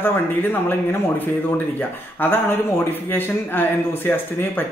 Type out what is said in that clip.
വണ്ടിയിൽ നമ്മളിങ്ങനെ മോഡിഫൈ ചെയ്തുകൊണ്ടിരിക്കുക. അതാണ് ഒരു മോഡിഫിക്കേഷൻ എന്തൂസിയാസ്റ്റിന്.